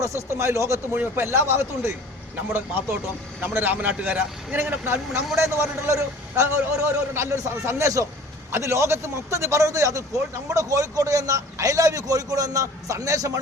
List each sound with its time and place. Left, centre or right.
0.2 s a man's voice: right
3.4 s a man's voice: right